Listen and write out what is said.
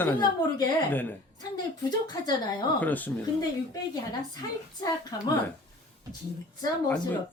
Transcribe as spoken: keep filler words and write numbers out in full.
몰라 모르게 네네. 상당히 부족하잖아요. 그렇습니다. 근데 이 빼기 하나 살짝 하면 네. 진짜 멋스럽.